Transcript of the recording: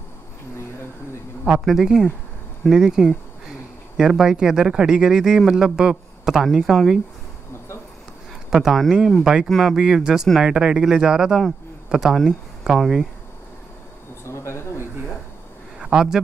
नहीं यार, अभी तो नहीं देखी। आपने देखी है? नहीं देखी? यार बाइक इधर खड़ी करी थी, मतलब पता नहीं कहाँ गई। मतलब पता नहीं, बाइक में अभी just night ride के लिए जा रहा था, पता नहीं कहाँ गई। उस समय पहले तो वही थी यार। आप जब।